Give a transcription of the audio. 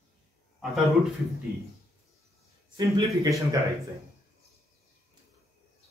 आता root 50 simplification करायचंय.